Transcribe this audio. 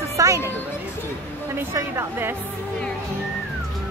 Signing. Let me show you about this.